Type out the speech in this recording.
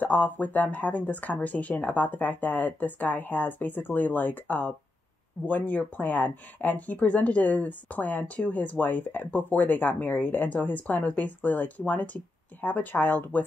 Off with them having this conversation about the fact that this guy has basically like a 1-year plan, and he presented his plan to his wife before they got married. And so his plan was basically like he wanted to have a child with